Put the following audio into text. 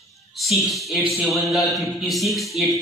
6, 8 7 za 56, 8.